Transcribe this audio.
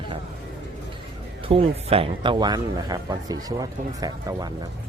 ครับ ทุ่งแสงตะวันนะครับบอนสีชื่อว่าทุ่งแสงตะวันนะ